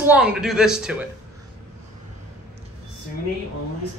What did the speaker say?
Long to do this to it. SUNY only.